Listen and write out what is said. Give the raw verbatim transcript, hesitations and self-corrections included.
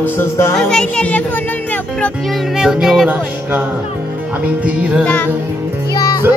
Să-ți dau Ăsta e telefonul meu, propriul meu telefon. Ca amintire. Da. Eu